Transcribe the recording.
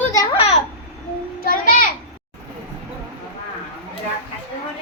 দেখো চলবে।